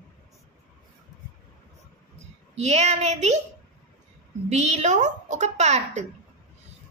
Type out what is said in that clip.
ఏ అనేది బిలో ఒక పార్ట్.